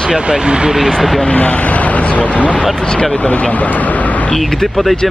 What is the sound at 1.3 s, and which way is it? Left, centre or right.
Speech, left.